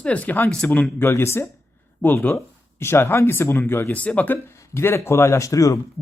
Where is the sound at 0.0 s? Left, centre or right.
Centre.